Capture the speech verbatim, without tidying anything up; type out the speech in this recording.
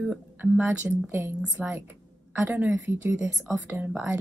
Imagine things like, I don't know if you do this often, but I